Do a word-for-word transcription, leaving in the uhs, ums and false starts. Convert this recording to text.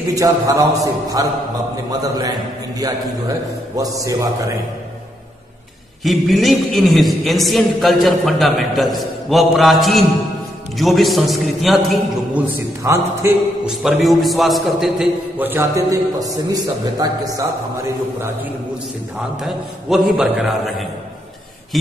विचारधाराओं से भारत अपने मदरलैंड इंडिया की जो है वह सेवा करें। He believed in his ancient culture fundamentals. वह प्राचीन जो भी संस्कृतियां थी, जो मूल सिद्धांत थे, उस पर भी वो विश्वास करते थे। वह चाहते थे पश्चिमी सभ्यता के साथ हमारे जो प्राचीन मूल सिद्धांत हैं वह भी बरकरार रहें।